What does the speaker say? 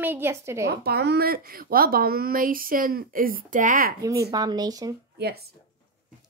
Made yesterday. What abomination is that? You mean abomination? Yes.